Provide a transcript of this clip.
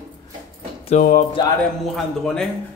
तो अब जा रहे हैं मुँह हाथ धोने।